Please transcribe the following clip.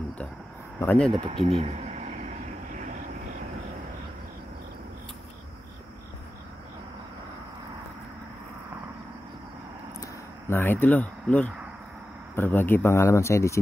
Makanya ada begini nih. Nah itu loh lur, berbagi pengalaman saya di sini.